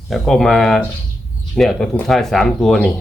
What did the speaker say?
แล้วก็มา เนี่ยตัวสุดท้ายสามตัวนี่